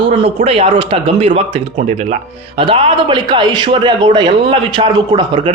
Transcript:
ದೂರನ್ನು ಕೂಡ ಯಾರು ಅಷ್ಟ ಗಂಭೀರವಾಗಿ ತೆಗೆದುಕೊಂಡಿರಲಿಲ್ಲ. ಅದಾದ ಬಳಿಕ ಐಶ್ವರ್ಯ ಗೌಡ ಎಲ್ಲ ವಿಚಾರವೂ ಕೂಡ ಹೊರಗಡೆ.